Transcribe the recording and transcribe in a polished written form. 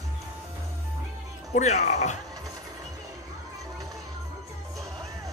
おりゃー。